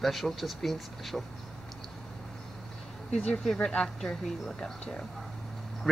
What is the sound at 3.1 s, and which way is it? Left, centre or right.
Speech, centre.